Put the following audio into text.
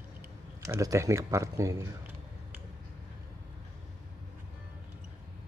Ada teknik partnya ini.